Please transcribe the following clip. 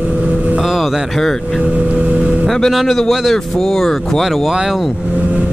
Oh, that hurt. I've been under the weather for quite a while.